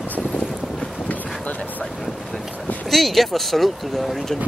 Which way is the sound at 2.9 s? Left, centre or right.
Centre.